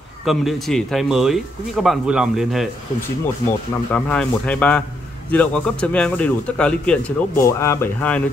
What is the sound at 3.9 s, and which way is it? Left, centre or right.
Speech, centre.